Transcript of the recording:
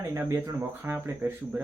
એના બે ત્રણ વખાણ આપણે કરીશું, બરાબર.